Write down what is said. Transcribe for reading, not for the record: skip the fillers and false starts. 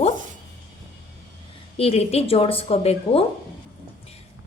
ಈ ರೀತಿ ಜೋಡಿಸ್ಕೋಬೇಕು.